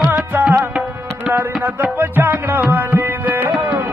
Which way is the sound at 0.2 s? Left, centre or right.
Right.